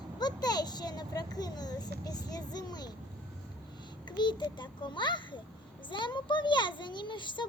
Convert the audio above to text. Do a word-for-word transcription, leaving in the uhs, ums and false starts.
Бо те ще не прокинулося після зими. Квіти та комахи взаємопов'язані між собою.